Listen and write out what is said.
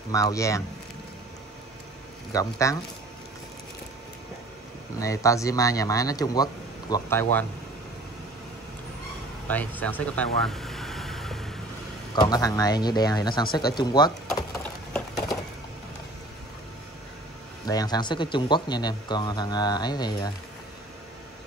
Màu vàng, gọng trắng. Này Tajima, nhà máy nó Trung Quốc hoặc Taiwan. Đây sản xuất ở Taiwan. Còn cái thằng này như đèn thì nó sản xuất ở Trung Quốc. Đèn sản xuất ở Trung Quốc nha anh em. Còn thằng ấy thì.